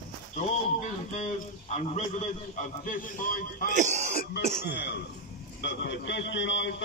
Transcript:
To all visitors and residents of this fine town of Merrivale, the pedestrianised